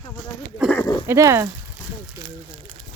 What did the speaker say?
এটা।